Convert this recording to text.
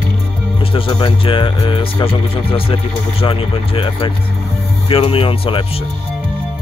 Myślę, że będzie z każdą godziną coraz lepiej po wygrzaniu, będzie efekt piorunująco lepszy.